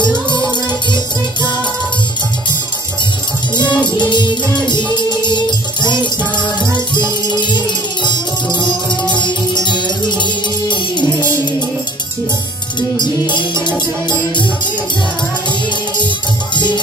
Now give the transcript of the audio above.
मैं किसका? नहीं नहीं ऐसा हसीं कोई नहीं है जिससे ये नजर रुक जाए।